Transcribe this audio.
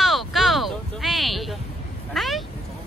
Go，哎，来。